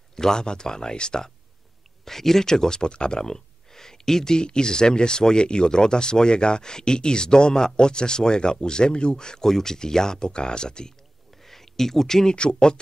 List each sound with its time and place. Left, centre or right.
0.1 s speech: centre
2.0 s speech: centre
11.4 s speech: centre